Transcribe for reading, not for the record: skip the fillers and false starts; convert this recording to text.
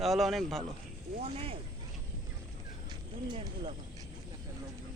তাহলে অনেক ভালো। অনেক দুনিয়ার গুলো।